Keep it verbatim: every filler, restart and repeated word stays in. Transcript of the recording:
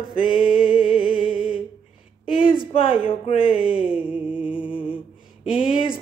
Faith is by your grace. Is.